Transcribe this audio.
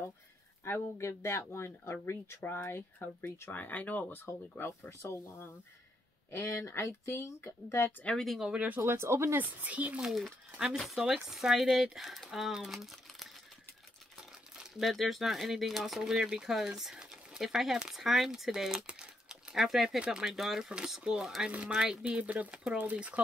I will give that one a retry. I know it was Holy Grail for so long. And I think that's everything over there. So let's open this Temu. I'm so excited that there's not anything else over there, because if I have time today, after I pick up my daughter from school, I might be able to put all these clothes.